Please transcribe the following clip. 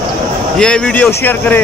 ये video share करें।